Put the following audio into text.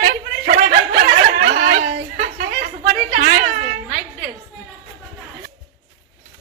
সবাই high. Night dress.